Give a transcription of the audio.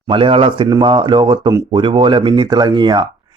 മലയാള cinema ലോകത്തും ഒരുപോലെ മിന്നിത്തിളങ്ങിയ.